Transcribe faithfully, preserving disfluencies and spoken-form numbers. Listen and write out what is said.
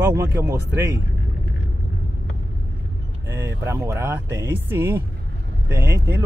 Uma que eu mostrei é, pra morar, tem sim. Tem, tem.